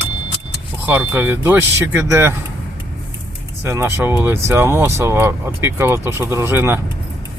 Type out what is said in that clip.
У Харкові дощик іде. Це наша вулиця Амосова. Опікало то, що дружина.